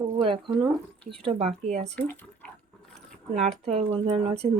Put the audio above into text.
তবু এখনও কিছুটা বাকি আছে, নাড়তে হবে বন্ধুরা, নচেত।